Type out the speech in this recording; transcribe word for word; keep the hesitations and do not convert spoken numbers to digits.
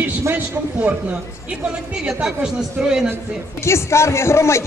Більш-менш комфортно. І колектив я також настроєна на це. Які скарги громадян.